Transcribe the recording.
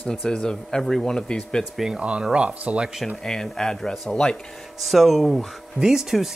Instances of every one of these bits being on or off, selection and address alike. So these two